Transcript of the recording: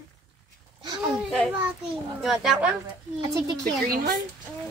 Okay. You want that one? I take the green one.